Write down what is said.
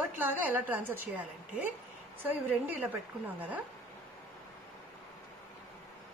లాగా ఎలా ట్రాన్స్ఫర్ చేయాలంటే, సో ఇవి రెండు ఇలా పెట్టుకున్నాం కదా.